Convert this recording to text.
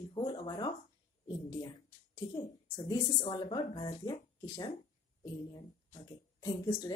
Whole over of India. ठीक है, so this is all about Bharatiya Kisan Union. Okay, thank you student.